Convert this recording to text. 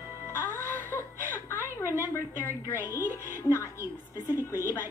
I remember third grade. Not you specifically, but